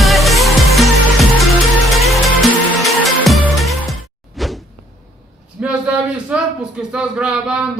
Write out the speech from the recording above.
Me has de avisar, pues que estás grabando.